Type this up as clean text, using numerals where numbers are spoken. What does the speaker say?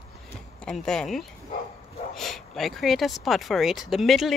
And then I create a spot for it. The middle